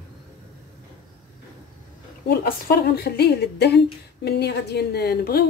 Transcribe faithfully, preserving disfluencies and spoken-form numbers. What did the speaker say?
والاصفر غنخليه للدهن مني غادي نبغيو.